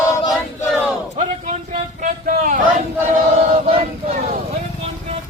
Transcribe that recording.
બંધ કરો. અરે કોન્ટ્રાક્ટ પ્રથા બંધ કરો, બંધ કરો. અરે કોન્ટ્રાક્ટ.